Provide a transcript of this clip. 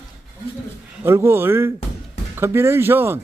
얼굴, 컨비네이션.